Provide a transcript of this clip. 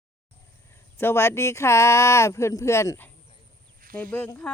สวัสดีค่ะ เพื่อนๆ ให้เบิ่งค่